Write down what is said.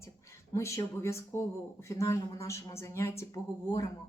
Ми ще обов'язково у фінальному нашому занятті поговоримо.